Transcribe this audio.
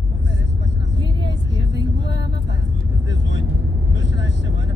Oferece vacinação Vire à esquerda em Rua Amapá. Das 8 às 18. Nos finais de semana,